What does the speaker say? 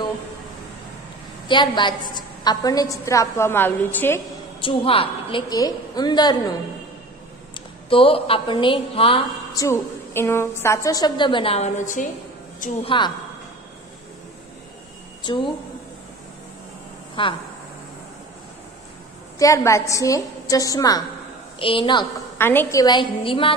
ત્યારબાદ આપણને ચિત્ર આપવામાં આવેલું છે ચૂહા એટલે કે ઉંદરનું. તો આપણને હા ચૂ એનો સાચો શબ્દ બનાવવાનો છે ચૂહા. ચૂ હા. ત્યારબાદ છે ચશ્મા, એનક. આને કહેવાય હિન્દીમાં.